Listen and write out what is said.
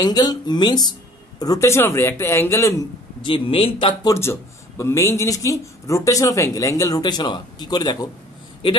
Angle means rotation of ray. একটা অ্যাঙ্গেলের যে main তাৎপর্য বা মেইন জিনিস কি? Rotation of angle, angle rotation হওয়া। কি করে দেখো, এটা।